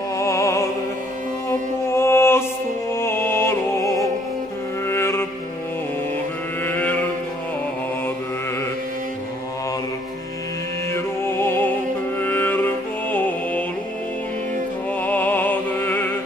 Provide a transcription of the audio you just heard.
Apostolo per povertade, martiro per voluntade.